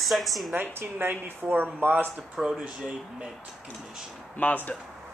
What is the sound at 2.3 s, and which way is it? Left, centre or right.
Speech, centre.